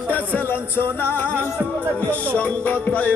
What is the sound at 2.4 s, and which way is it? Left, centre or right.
Music, left.